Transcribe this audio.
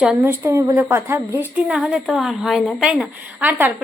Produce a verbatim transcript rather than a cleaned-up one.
জন্মাষ্টমী বলে কথা, বৃষ্টি না হলে তো আর হয় না, তাই না? আর তারপর।